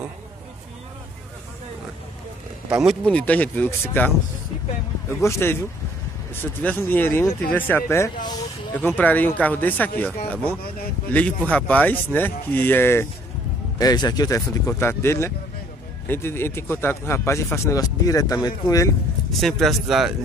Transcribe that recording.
Tá muito bonito, tá, gente, esse carro. Eu gostei, viu? Se eu tivesse um dinheirinho, tivesse a pé, eu compraria um carro desse aqui, ó, tá bom? Ligue pro rapaz, né? Que é esse aqui é o telefone de contato dele, né? Entre em contato com o rapaz e faça um negócio diretamente com ele, sem precisar.